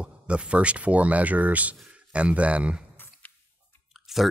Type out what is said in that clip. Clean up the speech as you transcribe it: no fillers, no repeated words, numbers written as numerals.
The first four measures and then